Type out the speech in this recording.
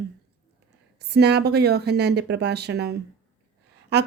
സ്നാപക യോഹന്നാന്റെ പ്രഭാഷണം.